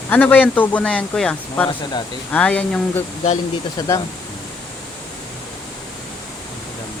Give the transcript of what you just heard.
Ano ba yan tubo na yan, kuya? Para sa dati. Ah, yan yung galing dito sa dam. Sa dam.